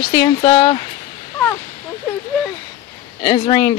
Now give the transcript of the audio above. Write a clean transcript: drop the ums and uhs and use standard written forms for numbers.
Stanza. It's raining.